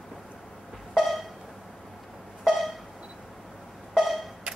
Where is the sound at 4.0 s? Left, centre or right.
Centre.